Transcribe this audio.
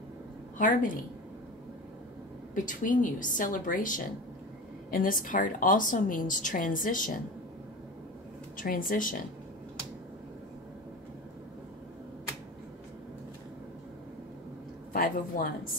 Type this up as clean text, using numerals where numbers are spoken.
Harmony between you, celebration. And this card also means transition. Transition. Five of Wands.